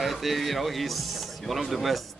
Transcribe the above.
You know, he's one of the best.